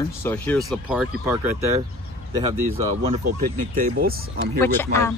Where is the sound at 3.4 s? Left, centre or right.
Right.